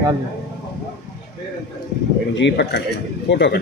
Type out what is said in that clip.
కొంచెం ఈ పక్క ఫోటో.